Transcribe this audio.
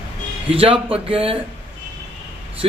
ಹಿಜಾಬ್ ಬಗ್ಗೆ.